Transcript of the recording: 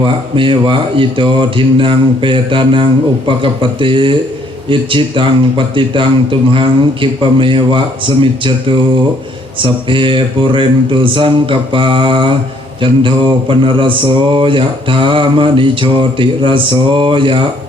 วะเมวะ อิโต ทินนัง เปตานัง อุปะกัปปะติ อิจฉิตัง ปัตถิตัง ตุมหัง ขิปปะเมวะ สะมิชฌะตุ สัพเพ ปูเรนตุ สังกัปปา จันโท ปัณณะระโส ยะถา มะณิ โชติระโส ยะ